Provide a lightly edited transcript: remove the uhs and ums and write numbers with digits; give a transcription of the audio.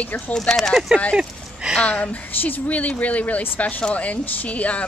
Your whole bed up, but she's really, really, really special, and she